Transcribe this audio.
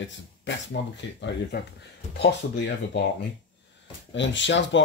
It's the best model kit that you've possibly ever bought me. Shazbot